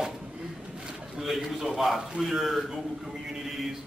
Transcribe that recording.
Through the use of Twitter, Google communities,